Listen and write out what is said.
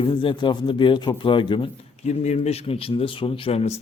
Evinizin etrafında bir yere toprağa gömün. 20-25 gün içinde sonuç vermesi.